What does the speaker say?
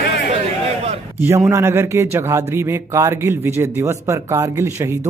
यमुनानगर के जगाधरी में कारगिल विजय दिवस पर कारगिल शहीदों।